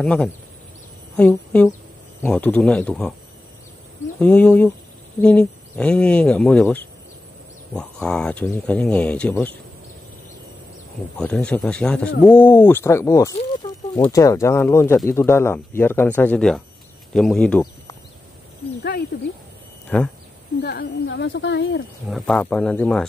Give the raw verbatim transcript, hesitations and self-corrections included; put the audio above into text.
Makan. Ayo, ayo. Wah, tuh, tuh naik tuh. Ha. Ayo, ayo, ayo. Ini nih. Eh, nggak mau dia, bos. Wah, kacau ini kayaknya ngejek, bos. Oh, badan saya kasih atas. Bu, strike, bos. Mocel, jangan loncat, itu dalam. Biarkan saja dia. Dia mau hidup. Enggak itu, Bi. Hah? Enggak, enggak masuk air. Enggak apa-apa, nanti masuk.